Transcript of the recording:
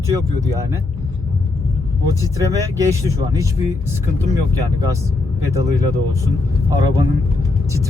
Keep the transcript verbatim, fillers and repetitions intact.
Yapıyordu yani. O titreme geçti şu an. Hiçbir sıkıntım yok yani, gaz pedalıyla da olsun. Arabanın titremesi.